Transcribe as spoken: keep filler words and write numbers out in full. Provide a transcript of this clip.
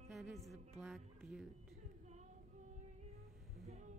That is the Black Butte.